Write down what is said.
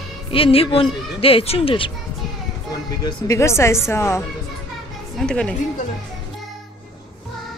ये new born दे चुंगरिर। Bigger size. हाँ। ང་དེ་ག་ལེ།